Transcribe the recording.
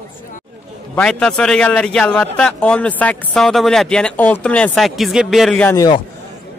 Baytal so'raganlarga albatta 68 savdo bo'lyapti, ya'ni 6 million 800 ga berilgani yo'q.